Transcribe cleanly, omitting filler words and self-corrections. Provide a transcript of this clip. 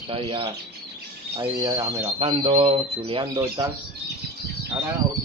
Ahí amenazando, chuleando y tal. Ahora.